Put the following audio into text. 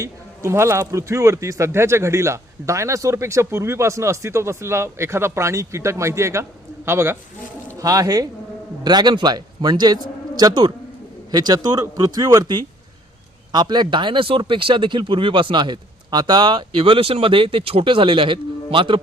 तुम्हाला पृथ्वीवरती सध्याच्या घडीला डायनासोरपेक्षा पूर्वीपासून अस्तित्वात असलेला एखादा प्राणी, कीटक माहिती आहे का? हा बघा, हा आहे ड्रॅगन फ्लाय म्हणजेच चतुर. हे चतुर पृथ्वीवरती आपल्या डायनासोरपेक्षा देखील पूर्वीपासून आहेत. आता इव्होल्युशनमध्ये ते छोटे झालेले आहेत, मात्र.